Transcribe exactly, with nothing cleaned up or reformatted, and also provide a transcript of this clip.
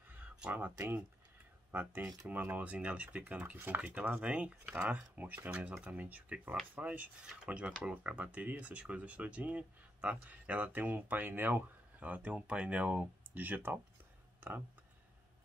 Ó, ela tem, ela tem aqui o manualzinho dela explicando aqui com o que que ela vem, tá? Mostrando exatamente o que que ela faz, onde vai colocar a bateria, essas coisas todinha, tá? Ela tem um painel, ela tem um painel digital, tá?